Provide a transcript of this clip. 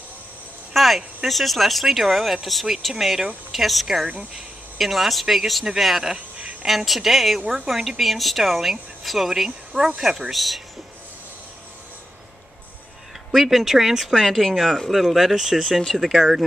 Hi, this is Leslie Doyle at the Sweet Tomato Test Garden in Las Vegas, Nevada, and today we're going to be installing floating row covers. We've been transplanting little lettuces into the garden.